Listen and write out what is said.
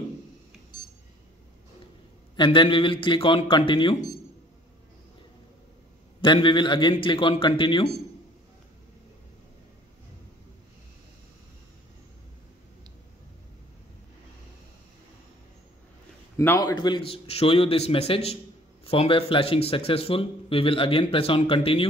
And then we will click on continue. Then we will again click on continue. Now it will show you this message, firmware flashing successful. We will again press on continue.